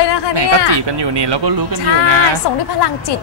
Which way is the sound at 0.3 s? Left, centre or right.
Right.